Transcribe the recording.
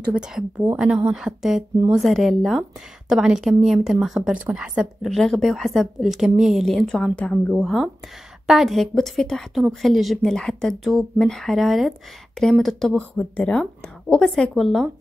انتو بتحبوه. أنا هون حطيت موزاريلا، طبعا الكمية مثل ما خبرتكم حسب الرغبة وحسب الكمية اللي انتو عم تعملوها. بعد هيك بطفي تحتهم وبخلي الجبنة لحتى تذوب من حرارة كريمة الطبخ والذرة، وبس هيك والله.